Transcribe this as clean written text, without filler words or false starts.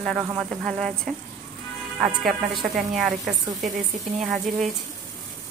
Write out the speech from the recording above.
আল্লাহর রহমতে ভালো আছেন। আজকে আপনাদের সাথে আমি আরেকটা স্যুপের রেসিপি নিয়ে হাজির হয়েছি।